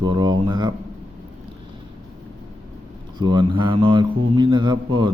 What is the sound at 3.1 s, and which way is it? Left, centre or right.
Speech, centre.